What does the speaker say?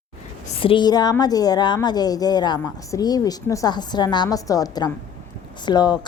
శ్రీరామ జయ రామ జయ జయ రామ. శ్రీ విష్ణు సహస్రనామ స్తోత్రం. శ్లోక.